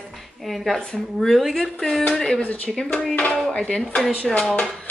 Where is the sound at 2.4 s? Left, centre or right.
Left.